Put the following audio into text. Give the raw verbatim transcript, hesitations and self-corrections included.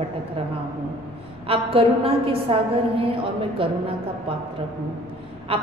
भटक रहा हूँ। आप करुणा के सागर हैं और मैं करुणा का पात्र हूँ। आप।